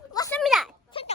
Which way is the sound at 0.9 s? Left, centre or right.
Centre.